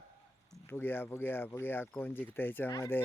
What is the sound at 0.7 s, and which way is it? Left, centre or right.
Speech, left.